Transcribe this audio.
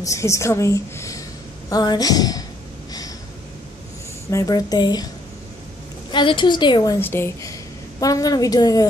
He's coming on my birthday, either Tuesday or Wednesday. But I'm gonna be doing a